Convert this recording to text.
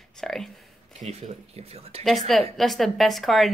Sorry. Can you feel it? You can feel the texture. That's the best card.